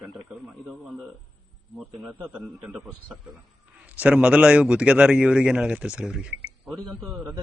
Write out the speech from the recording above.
Tender ಕರೆದು ಇದು ಒಂದು 3 ತಿಂಗಳ ಟೆಂಡರ್ ಪ್ರೊಸೆಸ್ ಆಗ್ತದೆ. ಸರ್, ಮೊದಲ ಇವು ಗುತ್ತಿಗೆದಾರ ಇವ್ರಿಗೆ ಏನು ಹೇಳಕತ್ತೀರಿ ಸರ್ ಇವ್ರಿಗೆ? ಅವರಿಗಂತೂ ರದ್ದ.